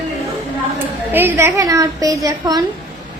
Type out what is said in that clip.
এই যে দেখেন আমার পেজ এখন।